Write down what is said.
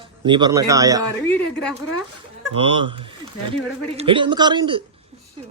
നീ പറഞ്ഞ കായ. വീഡിയോഗ്രാഫറാ. ആ. ഞാൻ ഇവിടെ പഠിക്കുന്നു. എടി, നമുക്ക് അറിയുണ്ട്.